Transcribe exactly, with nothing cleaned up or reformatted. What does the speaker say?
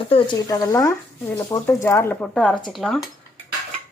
வறுத்து வச்சுக்கிட்டதெல்லாம் இதில் போட்டு ஜாரில் போட்டு அரைச்சிக்கலாம்.